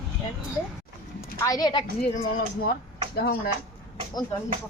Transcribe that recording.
আইরে, এটা ঘিরের মন মোর, দেখং রে, কোন।